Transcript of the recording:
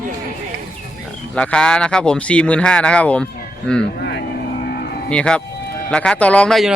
ราคานะครับผม45,000นะครับผม นี่ครับ ราคาต่อรองได้อยู่.